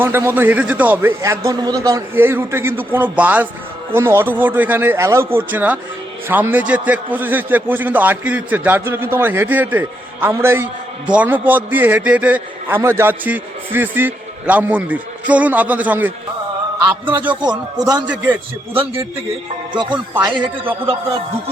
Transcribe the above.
ঘন্টার মতন হেঁটে যেতে হবে, 1 ঘন্টার মতন, কারণ এই রুটে কিন্তু কোনো বাস, কোনো অটো ফটো এখানে অ্যালাউ করছে না। সামনে যে চেকপোস্ট, সেই চেকপোস্টে কিন্তু আটকে দিচ্ছে, যার জন্য কিন্তু আমরা হেঁটে হেঁটে আমরা এই ধর্মপথ দিয়ে হেঁটে হেঁটে আমরা যাচ্ছি শ্রী শ্রী রাম মন্দির। চলুন আপনাদের সঙ্গে। আপনারা যখন প্রধান যে গেট, সে প্রধান গেট থেকে যখন পায়ে হেঁটে যখন আপনারা 2